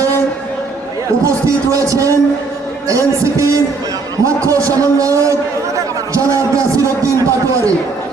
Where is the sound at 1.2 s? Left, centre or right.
Right.